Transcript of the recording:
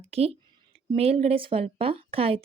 ಹಾಕಿ ಮೇಲ್ಗಡೆ ಸ್ವಲ್ಪ ಕಾಯಿ.